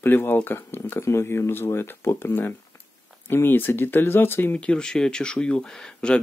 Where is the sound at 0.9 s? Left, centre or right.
Left.